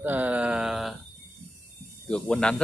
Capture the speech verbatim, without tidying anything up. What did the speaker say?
Được uốn nắn.